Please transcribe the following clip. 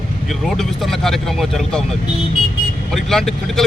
ఈ రోడ్డు విస్తరణ కార్యక్రమం జరుగుతూ ఉన్నది. మరి ఇట్లాంటి క్రిటికల్